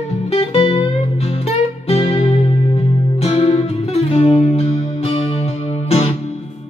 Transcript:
(no speech)